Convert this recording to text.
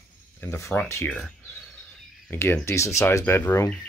In the front here. Again, decent sized bedroom.